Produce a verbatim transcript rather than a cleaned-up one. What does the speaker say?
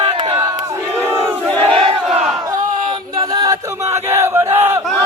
ओम दादा, तुम आगे बढ़ो.